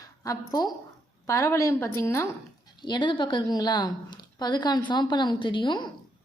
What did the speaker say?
அப்போது பரவளையம் பார்த்திங்கன்னா இடது பக்கம் இருக்குங்களா? இப்போ அதுக்கான சமன்பாடு நமக்கு தெரியும்.